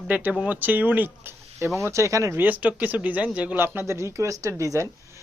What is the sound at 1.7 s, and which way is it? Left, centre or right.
Speech, right.